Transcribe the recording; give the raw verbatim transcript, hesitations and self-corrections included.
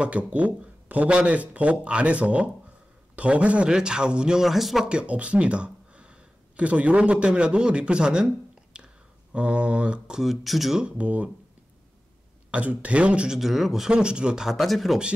수밖에 없고 법 안에, 법 안에서 더 회사를 잘 운영을 할 수밖에 없습니다. 그래서 이런 것 때문에라도 리플사는 어, 그 주주, 뭐 아주 대형 주주들을 뭐 소형 주주로 다 따질 필요 없이.